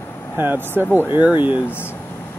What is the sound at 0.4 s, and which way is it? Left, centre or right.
Speech, right.